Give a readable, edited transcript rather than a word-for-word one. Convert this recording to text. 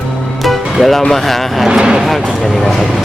เดี๋ยวเรามาหาอาหารสุขภาพกินกันดีกว่าครับ